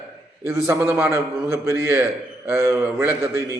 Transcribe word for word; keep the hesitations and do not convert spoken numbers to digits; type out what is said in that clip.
இது சம்பந்தமான மிகப்பெரிய அஹ், விளக்கத்தை நீங்கள்.